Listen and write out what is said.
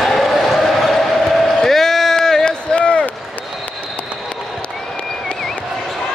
Yeah, yes, sir.